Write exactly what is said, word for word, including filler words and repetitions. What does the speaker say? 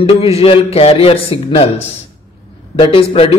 Individual carrier signals that is produced.